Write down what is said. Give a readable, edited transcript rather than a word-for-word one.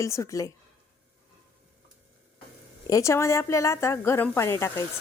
सुटले. याच्यामध्ये आपल्याला आता गरम पाणी टाकायचं.